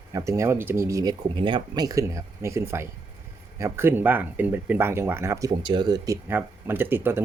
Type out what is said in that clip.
นะครับถึงแม้ว่าจะมี BMS คุมเห็นไหมครับไม่ขึ้นนะครับไม่ขึ้นไฟ นะครับขึ้นบ้างเป็นบางจังหวะนะครับ ที่ผมเจอคือติดนะครับมันจะติดก็ต่อ